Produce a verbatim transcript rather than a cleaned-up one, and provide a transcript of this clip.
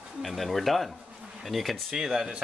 And then we're done. And you can see that it's